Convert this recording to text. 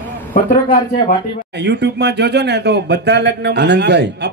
પત્રકાર છે ભાટીભાઈ, યુટ્યુબમાં જોજો ને તો બધા લગ્નમાં આનંદભાઈ.